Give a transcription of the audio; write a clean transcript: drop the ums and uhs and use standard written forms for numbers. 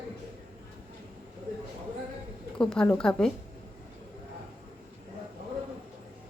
খুব ভালো খাবে।